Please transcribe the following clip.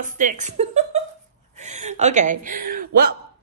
Sticks. Okay, well,